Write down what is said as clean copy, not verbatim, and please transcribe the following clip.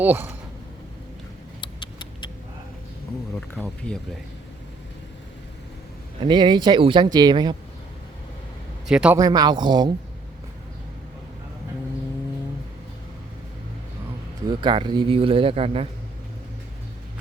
โอ้ รถเข้าเพียบเลย อันนี้ใช่อู่ช่างเจไหมครับ เสียท็อปให้มาเอาของ เอาถือโอกาสรีวิวเลยแล้วกันนะ